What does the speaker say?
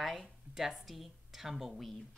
Dusty Tumbleweed.